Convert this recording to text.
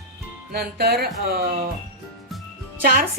नंतर 4.